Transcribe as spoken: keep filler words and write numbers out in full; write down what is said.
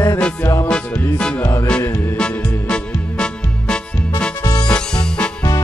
Deseamos felicidades.